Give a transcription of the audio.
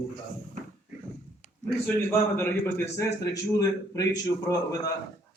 Духа. Ми сьогодні з вами, дорогі брати і сестри, чули притчу про.